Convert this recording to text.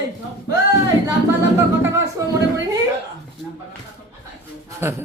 ওই লম্বা লম্বা কথা কওয়ার সময় মনে পড়েনি?